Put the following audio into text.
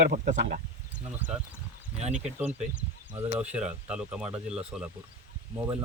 फक्त सांगा. नमस्कार, मी अनिकेत टोनपे. माझं गाव शिराळ, तालुका माढा, जिल्हा सोलापूर. मोबाईल.